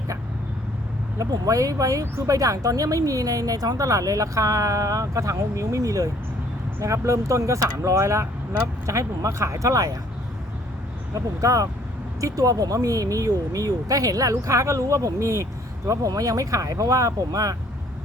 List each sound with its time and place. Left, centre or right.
1.2 s a woman's voice: right
6.7 s speech: right
11.1 s a woman's voice: right
12.2 s a woman's voice: right
15.9 s a woman's voice: right